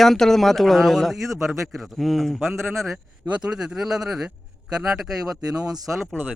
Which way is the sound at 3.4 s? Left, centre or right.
Centre.